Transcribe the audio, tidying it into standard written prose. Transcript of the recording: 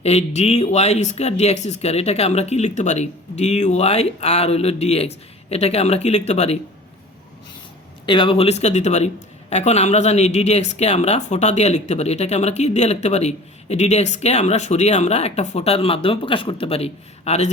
এই d y square d x square, এটাকে আমরা কি লিখতে পারি? D Y R হইলো ডি এক্স, এটাকে আমরা কি লিখতে পারি? এইভাবে হোল স্কোয়ার দিতে পারি। এখন আমরা জানি ডিডিএক্সকে আমরা ফোঁটা দিয়ে লিখতে পারি। এটাকে আমরা কি দিয়ে লিখতে পারি? এই ডিডিএক্সকে আমরা সরিয়ে আমরা একটা ফোঁটার মাধ্যমে প্রকাশ করতে পারি। আর এই যে